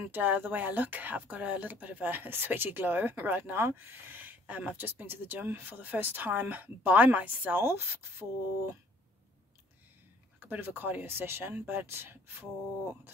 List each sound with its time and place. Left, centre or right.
0.0 s speech: right
10.5 s speech: right